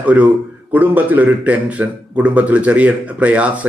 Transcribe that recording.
ഒരു കുടുംബത്തിലൊരു ടെൻഷൻ, കുടുംബത്തിൽ ചെറിയ പ്രയാസം.